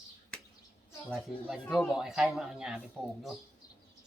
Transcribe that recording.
ว่าสิโทรบอกไอ้ไข่มาเอาหญ้าไปปลูกอยู่.